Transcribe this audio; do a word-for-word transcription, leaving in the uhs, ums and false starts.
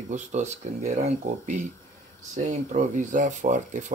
Gustos. Când eram copii, se improviza foarte, foarte.